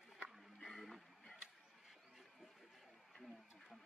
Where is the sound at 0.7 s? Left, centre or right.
Centre.